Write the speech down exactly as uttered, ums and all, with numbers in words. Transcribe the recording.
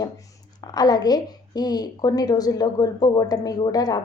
అలాగే ఈ కొన్ని రోజుల్లో గెలుపు ఓటమి కూడా రా.